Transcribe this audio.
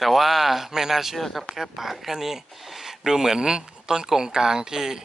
แต่ว่าไม่น่าเชื่อครับแค่ป่าแค่นี้ ดูเหมือนต้นกงกลางที่